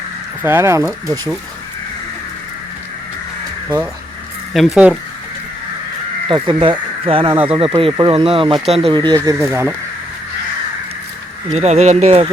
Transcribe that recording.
ഫാനാണ് ദർശു. അപ്പോൾ M4 ടെക്കിന്റെ ഫാനാണ്. അതുകൊണ്ട് എപ്പോഴും ഒന്ന് മച്ചാന്റെ വീഡിയോ ഒക്കെ ഇരുന്ന് കാണും. എന്നിട്ട് അത് കണ്ട്.